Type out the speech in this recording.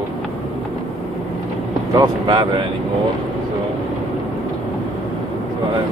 Doesn't matter anymore. So I